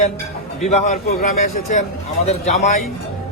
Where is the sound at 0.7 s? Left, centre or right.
Left.